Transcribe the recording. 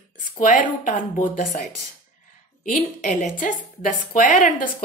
Square root on both the sides. In LHS, the square and the square.